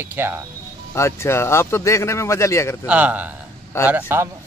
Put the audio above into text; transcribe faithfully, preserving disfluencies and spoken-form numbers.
देखा। अच्छा, आप तो देखने में मजा लिया करते थे। हाँ, और अच्छा। हम।